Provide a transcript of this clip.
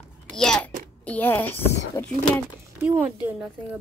Yeah, yes, but you can't. You won't do nothing.